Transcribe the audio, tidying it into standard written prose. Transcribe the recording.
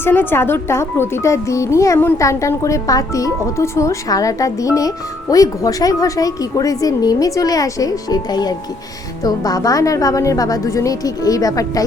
বিছানার চাদরটা প্রতিটা দিনই এমন টান টান করে পাতি, অথচ সারাটা দিনে ওই ঘষায় ঘষায় কী করে যে নেমে চলে আসে সেটাই আর কি। তো বাবান আর বাবানের বাবা দুজনেই ঠিক এই ব্যাপারটাই।